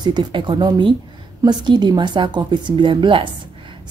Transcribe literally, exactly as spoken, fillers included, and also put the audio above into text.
Positif ekonomi meski di masa COVID sembilan belas.